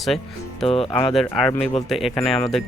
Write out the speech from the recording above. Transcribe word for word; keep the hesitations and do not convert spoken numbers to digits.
তো আমাদের আর্মি বলতে এখানে আমাদের।